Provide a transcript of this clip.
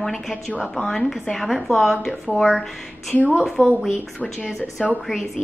I want to catch you up on because I haven't vlogged for 2 full weeks, which is so crazy.